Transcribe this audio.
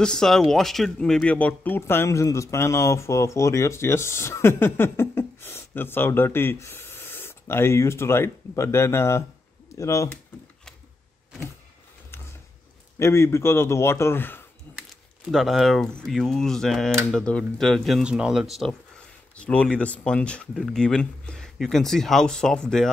This I washed it maybe about 2 times in the span of 4 years. Yes, that's how dirty I used to ride. But then, maybe because of the water that I have used and the detergents and all that stuff, slowly the sponge did give in. You can see how soft they are.